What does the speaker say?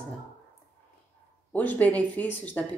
Os benefícios da